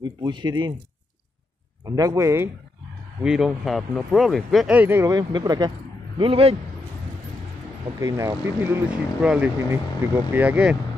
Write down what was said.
We push it in. And that way, we don't have no problems. Ven, hey, negro, ven, ven por acá. Lulu, ven. Okay, now, Fifi Lulu, she probably needs to go pee again.